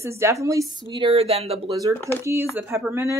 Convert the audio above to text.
This is definitely sweeter than the Blizzard cookies, the peppermint.